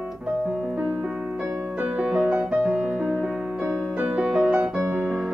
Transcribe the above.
(no speech)